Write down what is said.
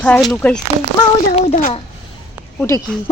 কোথায় লুকাইছে? মা, ওটা ওটা। ওটা কি?